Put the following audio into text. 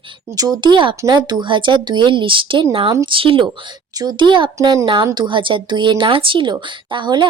যদি আপনার 2002-এর লিস্টে নাম ছিল। যদি আপনার নাম 2002-এ না ছিল, তাহলে।